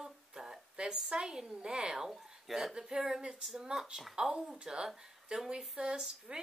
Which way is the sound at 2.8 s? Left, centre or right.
Centre.